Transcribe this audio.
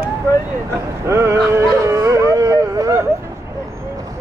Brilliant.